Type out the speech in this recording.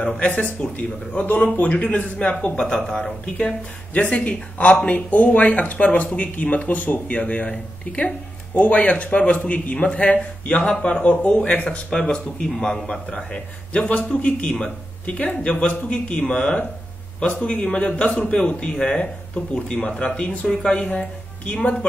रहा हूं, SS पूर्ति वक्र, और दोनों पॉजिटिव रिलेशन में आपको बताता आ रहा हूं, ठीक है। जैसे कि आपने OY अक्ष पर वस्तु की कीमत को शो किया गया है, ठीक है, OY अक्ष पर वस्तु की कीमत है यहां पर, और OX अक्ष पर वस्तु की मांग मात्रा है। जब वस्तु की कीमत, ठीक है, जब वस्तु की कीमत जब 10 रुपए होती है तो पूर्ति मात्रा 300 इकाई है। कीमत।